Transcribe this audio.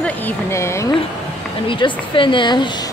The evening, and we just finished.